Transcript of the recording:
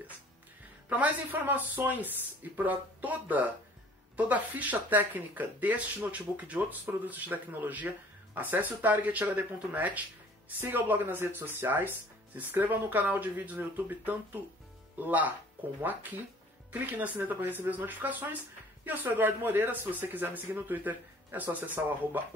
Para mais informações e para toda a ficha técnica deste notebook e de outros produtos de tecnologia, acesse o targethd.net, siga o blog nas redes sociais, se inscreva no canal de vídeos no YouTube, tanto lá como aqui, clique na sineta para receber as notificações. E eu sou Eduardo Moreira, se você quiser me seguir no Twitter, é só acessar o